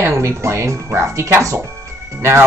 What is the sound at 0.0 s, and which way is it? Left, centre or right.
Speech, right.